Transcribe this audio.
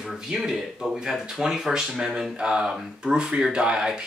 Reviewed it, but we've had the 21st Amendment Brew Free or Die